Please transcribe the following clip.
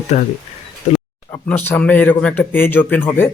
হবে। তো আপনার সামনে এরকম একটা পেজ ওপেন হবে।